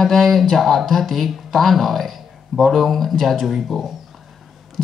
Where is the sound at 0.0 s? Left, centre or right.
Centre.